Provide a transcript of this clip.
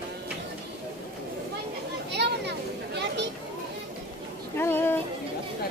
Halo.